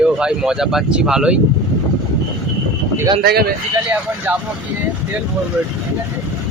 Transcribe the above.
ভাই মজা পাচ্ছি ভালোই। এখান থেকে বেসিক্যালি এখন যাবো, গিয়ে তেল ভরবো একটু, ঠিক আছে?